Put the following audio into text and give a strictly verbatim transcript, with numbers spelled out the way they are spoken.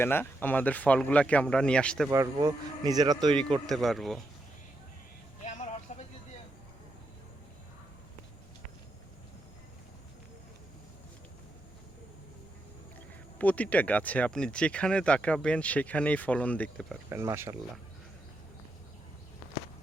না, আমাদের ফলগুলাকে আমরা নিয়ে আসতে পারবো, নিজেরা তৈরি করতে পারবো। প্রতিটা গাছে আপনি যেখানে তাকাবেন সেখানেই ফলন দেখতে পারবেন মাশাআল্লাহ।